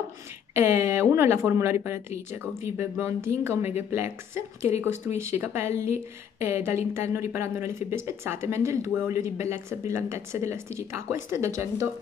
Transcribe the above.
Uno è la formula riparatrice con fibre bonding Omega Plex che ricostruisce i capelli dall'interno riparando le fibre spezzate, mentre il 2 è olio di bellezza, brillantezza ed elasticità. Questo è da 100.